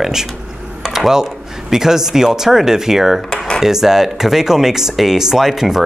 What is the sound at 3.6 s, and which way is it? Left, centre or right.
Speech, centre.